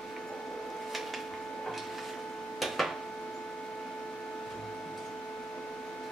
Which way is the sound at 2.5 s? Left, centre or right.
Centre.